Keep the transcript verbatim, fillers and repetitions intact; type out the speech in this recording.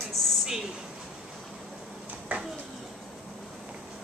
See.